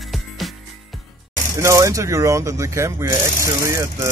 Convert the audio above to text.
In our interview round in the camp, we are actually at the